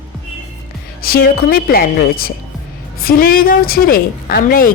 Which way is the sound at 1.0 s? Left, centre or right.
Left.